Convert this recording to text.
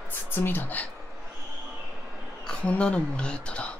包みだね。こんなのもらえたら。